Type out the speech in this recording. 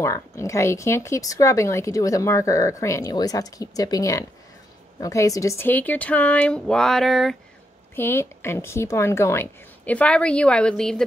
Okay, you can't keep scrubbing like you do with a marker or a crayon. You always have to keep dipping in. Okay, so just take your time, water, paint, and keep on going. If I were you, I would leave the